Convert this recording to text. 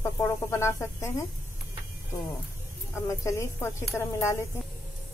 पकौड़ों को बना सकते हैं। तो अब मैं चलिए इसको अच्छी तरह मिला लेती हूँ।